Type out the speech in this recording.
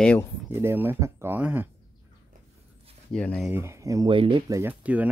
Dây đeo máy phát cỏ ha. Giờ này em quay clip là giấc trưa.